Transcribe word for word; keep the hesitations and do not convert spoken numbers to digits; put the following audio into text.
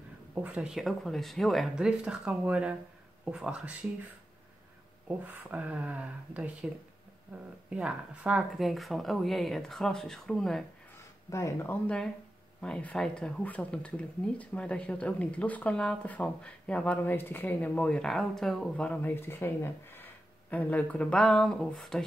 Of dat je ook wel eens heel erg driftig kan worden, of agressief. Of uh, dat je uh, ja, vaak denkt van, oh jee, het gras is groener bij een ander. Maar in feite hoeft dat natuurlijk niet. Maar dat je dat ook niet los kan laten van, ja, waarom heeft diegene een mooiere auto? Of waarom heeft diegene een leukere baan? Of dat